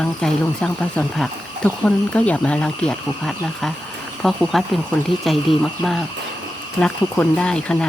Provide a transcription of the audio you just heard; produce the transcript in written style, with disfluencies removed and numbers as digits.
ลังใจลุงช่างป้าสวนผัก ทุกคนก็อย่ามารังเกียจครูพัฒนะคะ เพราะครูพัฒเป็นคนที่ใจดีมากๆ รักทุกคนได้ขนาด